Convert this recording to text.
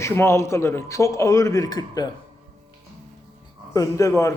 Taşıma halkaları çok ağır bir kütle. Önde ve